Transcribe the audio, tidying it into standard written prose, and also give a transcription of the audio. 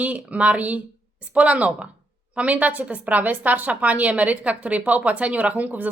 Marii z Polanowa. Pamiętacie tę sprawę? Starsza pani emerytka, której po opłaceniu rachunków